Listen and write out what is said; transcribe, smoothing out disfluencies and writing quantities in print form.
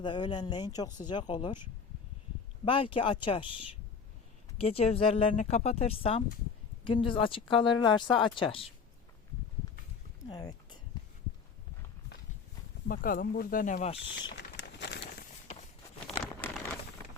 Da öğlenleyin çok sıcak olur. Belki açar. Gece üzerlerini kapatırsam, gündüz açık kalırlarsa açar. Evet. Bakalım burada ne var?